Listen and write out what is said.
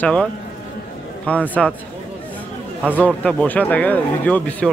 Шавад 500 ҳазорта бошад, агар видео бисёр.